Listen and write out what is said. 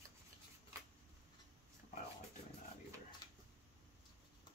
I don't like doing that either.